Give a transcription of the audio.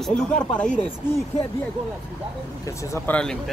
El lugar para ir es IG Diego en la ciudad de Que se usa para limpiar.